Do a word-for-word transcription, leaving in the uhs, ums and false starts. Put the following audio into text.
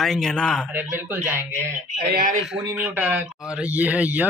आएंगे ना? अरे बिल्कुल जाएंगे। अरे यार ये फोन ही नहीं उठा रहा है। और ये है यश।